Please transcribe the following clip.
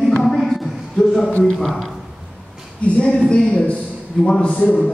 You comment Joshua 3:5. Is there anything that you want to say on that?